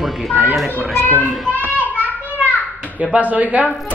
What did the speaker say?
Porque a ella le corresponde. ¿Qué pasó, hija?